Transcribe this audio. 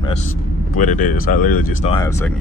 That's what it is. I literally just don't have second